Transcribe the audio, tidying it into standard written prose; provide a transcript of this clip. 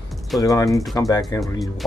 So they're gonna need to come back and